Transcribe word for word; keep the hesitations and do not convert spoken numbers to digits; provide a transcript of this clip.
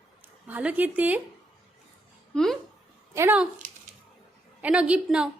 ভালো খেতে। হুম, এ নাও, এ নাও, গিফট নাও।